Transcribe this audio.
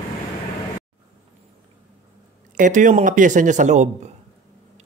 Ito yung mga pyesa niya sa loob.